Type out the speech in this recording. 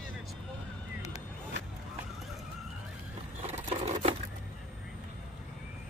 An exploded view.